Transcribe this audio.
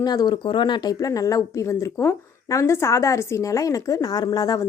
அது ஒரு கொரோனா டைப்பில் நல்லா உப்பி வந்திருக்கும். நான் வந்து சாதா அரிசினால எனக்கு நார்மலாக தான் வந்து.